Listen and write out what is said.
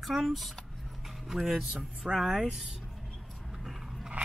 Comes with some fries.